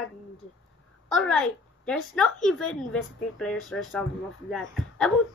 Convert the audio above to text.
Alright, there's no even visiting players or some of that. I won't.